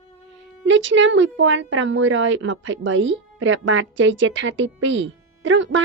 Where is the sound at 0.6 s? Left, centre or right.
Right.